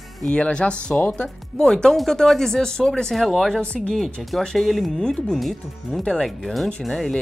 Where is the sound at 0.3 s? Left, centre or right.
Left; by 7.2 s centre.